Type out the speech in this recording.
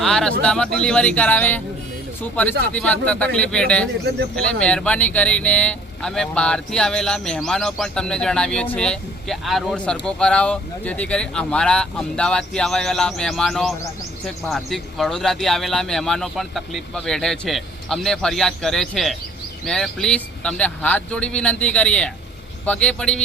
આ રસ્તામાં ડિલિવરી કરાવે, શું પરિસ્થિતિમાં તકલીફ વેઠે? એટલે મહેરબાની કરીને અમે બહારથી આવેલા મહેમાનો પણ તમને જણાવીએ છીએ કે આ રોડ સરખો કરાવો, જેથી કરી અમારા અમદાવાદથી આવેલા મહેમાનો, છેક બહારથી વડોદરાથી આવેલા મહેમાનો પણ તકલીફમાં બેઠે છે, અમને ફરિયાદ કરે છે. મેં પ્લીઝ તમને હાથ જોડી વિનંતી કરીએ, પગે પડી.